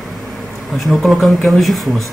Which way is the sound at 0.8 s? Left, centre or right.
Centre.